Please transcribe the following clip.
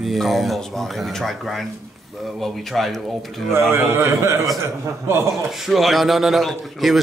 Carl knows about it. We tried grind. Well, we tried opening the manhole cover. No. He was.